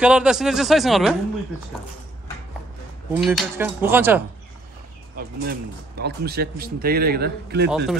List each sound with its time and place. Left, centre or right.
0.0 s speech: centre
3.1 s speech: centre
5.1 s speech: right
7.7 s speech: centre